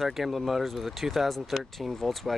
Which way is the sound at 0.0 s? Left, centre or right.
Centre.